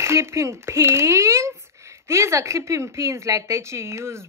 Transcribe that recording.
Clipping pins. These are clipping pins like that you use.